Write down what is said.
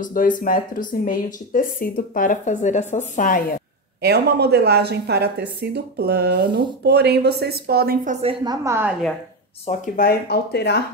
Os 2,5 metros de tecido para fazer essa saia. É uma modelagem para tecido plano, porém vocês podem fazer na malha, só que vai alterar